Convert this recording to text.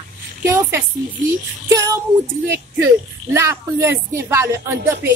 Ke yo fè swivi, ke yo moutre ke laprès gen valè anndan peyi.